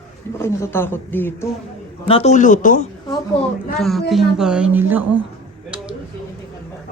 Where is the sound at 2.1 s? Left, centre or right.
Left.